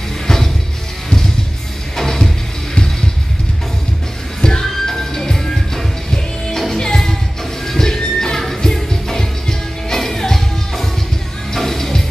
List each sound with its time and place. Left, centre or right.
2.0 s music: centre
4.4 s music: centre